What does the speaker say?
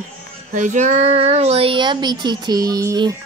Pleasure, Leah BTT.